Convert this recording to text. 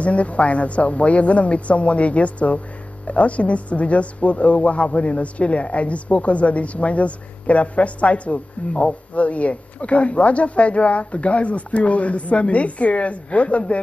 In the final, so but you're going to meet someone you're used to. All she needs to do just put over what happened in Australia and just focus on it. She might just get her first title of the year. Okay. Roger Federer. The guys are still in the semis. Nick Kyrgios, both of them.